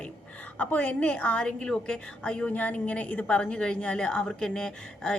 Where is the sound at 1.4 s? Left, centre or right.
Centre.